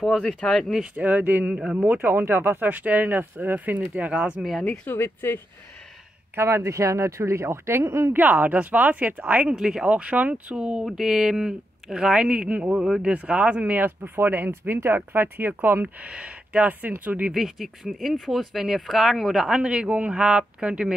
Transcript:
Vorsicht halt nicht den Motor unter Wasser stellen, das findet der Rasenmäher nicht so witzig. Kann man sich ja natürlich auch denken. Ja, das war es jetzt eigentlich auch schon zu dem Reinigen des Rasenmähers, bevor der ins Winterquartier kommt. Das sind so die wichtigsten Infos. Wenn ihr Fragen oder Anregungen habt, könnt ihr mir